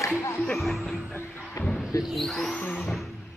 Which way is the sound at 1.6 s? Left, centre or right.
Left.